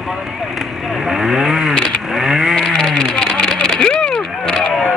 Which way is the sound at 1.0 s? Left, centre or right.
Centre.